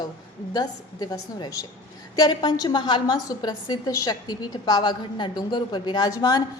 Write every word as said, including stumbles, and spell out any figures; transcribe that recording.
દસ દિવસનો રહેશે. ત્યારે પંચમહાલમાં સુપ્રસિદ્ધ શક્તિપીઠ પાવાગઢના ડુંગર ઉપર બિરાજમાન.